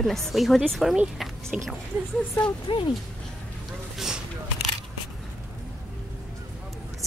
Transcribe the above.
Goodness, will you hold this for me? Thank you. This is so pretty.